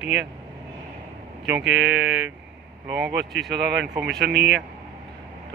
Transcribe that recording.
है, क्योंकि लोगों को इस चीज़ का ज़्यादा इन्फॉर्मेशन नहीं है।